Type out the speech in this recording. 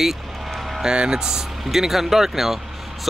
And it's getting kind of dark now.